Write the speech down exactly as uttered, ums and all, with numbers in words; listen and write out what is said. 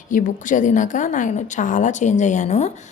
ఈ బుక్ చదివినాక నేను చాలా చేంజ్ అయ్యాను.